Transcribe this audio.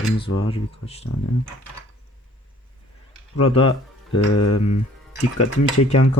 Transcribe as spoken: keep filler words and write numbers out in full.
Var birkaç tane. Burada e, dikkatimi çeken.